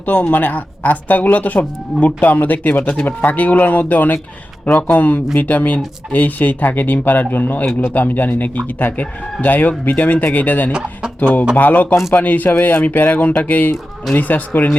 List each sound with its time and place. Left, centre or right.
0.0 s speech: left
10.7 s speech: centre
11.2 s speech: left